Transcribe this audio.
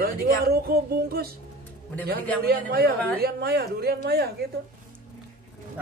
Juang rokok bungkus. Yang durian mayah, durian mayah, durian mayah gitu.